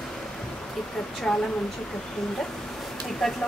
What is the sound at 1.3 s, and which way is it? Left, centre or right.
Speech, centre.